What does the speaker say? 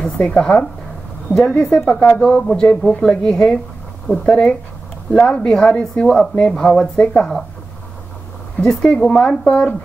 से कहा, जल्दी से पका दो, मुझे भूख लगी है। उत्तर है, लाल बिहारी सिंह अपने भावज से कहा। जिसके गुमान पर।